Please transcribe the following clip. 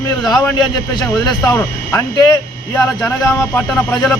మీరు చావండి అని చెప్పేసి వదిలేస్తా ఉన్నారు. అంటే ఇవాళ జనగామ పట్టణ ప్రజలకు.